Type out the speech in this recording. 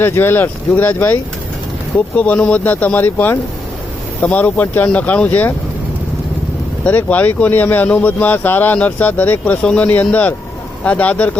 Jewellers જુગરાજભાઈ, ખૂબ ખૂબ અનુમોદના તમારી પણ, તમારું પણ ચરણ નખાણું છે. દરેક ભાવિકોની અમે અનુમોદના સારા નરસા દરેક પ્રસંગોની અંદર આ દાદર.